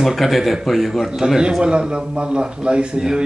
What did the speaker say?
El catete después llegó harto La lejos. Yegua más la hice yo.